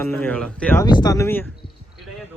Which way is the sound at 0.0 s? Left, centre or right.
Centre.